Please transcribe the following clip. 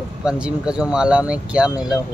पंजिम का जो माला में क्या मेला हो।